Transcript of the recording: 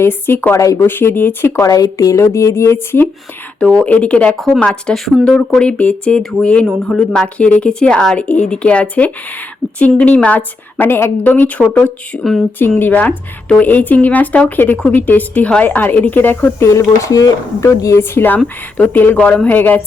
এসছি, কড়াই বসিয়ে দিয়েছি, কড়াইয়ে তেলও দিয়ে দিয়েছি। তো এদিকে দেখো মাছটা সুন্দর করে বেছে ধুয়ে নুন হলুদ মাখিয়ে রেখেছি। আর এইদিকে আছে চিংড়ি মাছ, মানে একদমই ছোট চিংড়ি মাছ। তো এই চিংড়ি মাছটাও খেতে খুবই টেস্টি হয়। আর এদিকে দেখো তেল বসিয়ে তো দিয়েছিলাম, তো তেল গরম হয়ে গেছে।